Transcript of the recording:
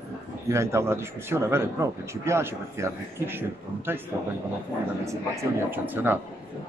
Diventa una discussione vera e propria, ci piace perché arricchisce il contesto e vengono fuori delle situazioni eccezionali.